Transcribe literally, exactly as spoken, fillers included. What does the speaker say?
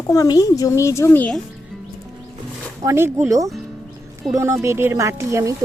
এরকম আমি জমিয়ে জমিয়ে অনেকগুলো পুরনো বেডের মাটি আমি।